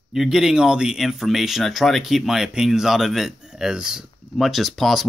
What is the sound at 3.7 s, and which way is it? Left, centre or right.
Speech, centre.